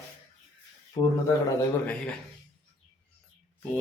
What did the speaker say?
पूर्ण दगडात आहे बरं का. हे काय.